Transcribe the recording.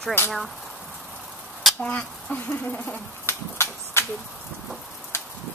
Right now. Stupid.